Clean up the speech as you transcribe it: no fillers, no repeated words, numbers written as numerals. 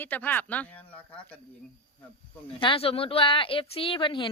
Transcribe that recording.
มิตรภาพเนาะ แม่นราคากันเองครับพวกนี้ ถ้าสมมุติว่า FC เพิ่นเห็น